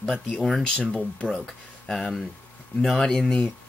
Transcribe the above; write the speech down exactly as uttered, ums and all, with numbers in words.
But the orange symbol broke. Um, not in the